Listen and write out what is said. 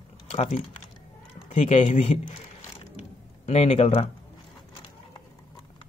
काफ़ी ठीक है, ये भी नहीं निकल रहा।